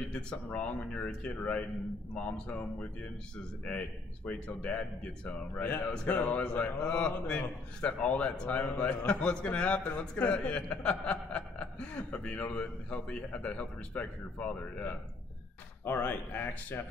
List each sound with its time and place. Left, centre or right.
0.1 s speech: centre